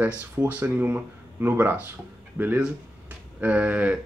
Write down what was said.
Exerce força nenhuma no braço, beleza?